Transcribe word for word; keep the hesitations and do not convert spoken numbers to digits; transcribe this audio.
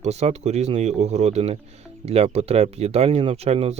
Посадку різної огородини для потреб їдальні навчального.